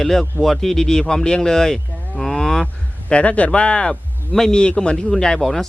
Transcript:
เลือกวัวที่ดีๆ พร้อมเลี้ยงเลย จ้า อ๋อ แต่ถ้าเกิดว่าไม่มีก็เหมือนที่คุณยายบอกนะ